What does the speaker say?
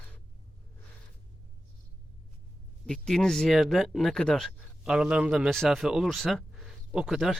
Diktiğiniz yerde ne kadar aralarında mesafe olursa o kadar.